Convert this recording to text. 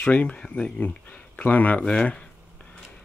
Stream. They can climb out there.